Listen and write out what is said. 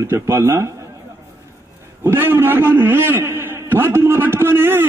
చెప్పాలనా? ఉదయం రాగానే ఫాతిమా పట్టుకొని.